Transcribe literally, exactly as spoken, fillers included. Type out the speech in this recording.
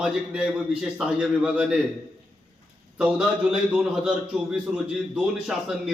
सामाजिक न्याय व विशेष सहाय्य विभागाने चौदा जुलै दोन हजार चोवीस रोजी दोन शासन.